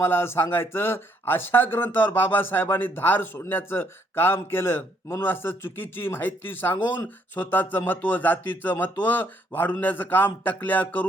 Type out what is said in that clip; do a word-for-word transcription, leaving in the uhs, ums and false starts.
मला सांगायचं, अशा ग्रंथावर बाबासाहेबांनी धार सोडण्याचं काम केलं. म्हणून असं चुकीची माहिती सांगून स्वतःचं महत्त्व, जातीचं महत्त्व वाढवण्याचं काम टकल्या करू.